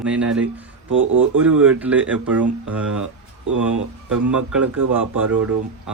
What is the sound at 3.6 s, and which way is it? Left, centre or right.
Speech, centre.